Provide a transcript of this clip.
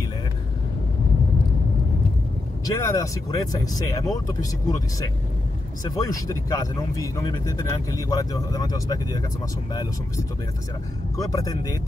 Genera della sicurezza in sé, è molto più sicuro di sé. Se voi uscite di casa e non vi mettete neanche lì, guardate davanti allo specchio e dite: cazzo, ma sono bello, sono vestito bene stasera, come pretendete?